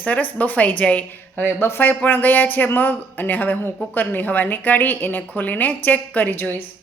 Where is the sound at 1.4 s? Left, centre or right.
Left.